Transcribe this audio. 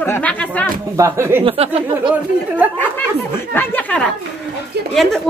Nima qilsam? Manga qara. Endi.